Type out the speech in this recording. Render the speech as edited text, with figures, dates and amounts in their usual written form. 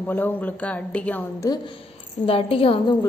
போல் உங்களுக்கு அட்டிகை வந்து இந்த அட்டிகை வந்து உங்களுக்கு.